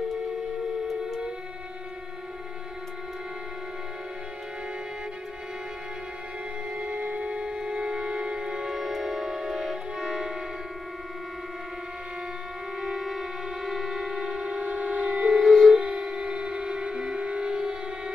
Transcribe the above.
(no speech)